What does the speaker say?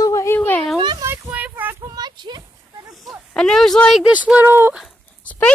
The way around. My microwave where I put my chips that I put. And there's like this little space.